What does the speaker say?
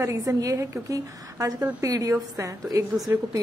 Reason ये है क्योंकि आजकल पीडीएफ्स हैं तो एक दूसरे को।